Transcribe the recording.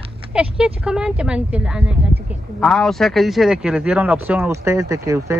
Ke'xye chi kama'an, ab'an laa'an ink'a' chik ke'k'ulun. Ah, o sea que dice de que les dieron la opción a ustedes de que ustedes